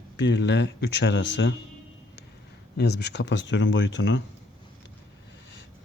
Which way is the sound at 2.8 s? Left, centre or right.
Left.